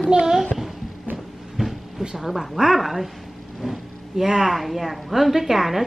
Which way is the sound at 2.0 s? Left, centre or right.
Centre.